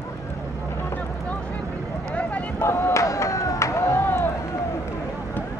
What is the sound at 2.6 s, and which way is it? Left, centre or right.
Run, left.